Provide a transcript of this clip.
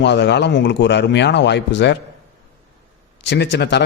மாத காலம் உங்களுக்கு ஒரு அருமையான வாய்ப்பு சார். சின்ன சின்ன.